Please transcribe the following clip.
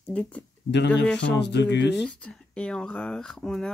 Dernière chance d'Auguste. Et en rare, on a.